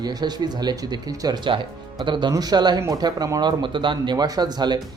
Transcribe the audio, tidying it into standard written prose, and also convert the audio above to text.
यशस्वी झाल्याची देखील चर्चा आहे. मात्र धनुष्यालाही मोठ्या प्रमाणावर मतदान नेवाशात झालंय.